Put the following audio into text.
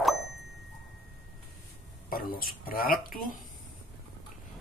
Para o nosso prato.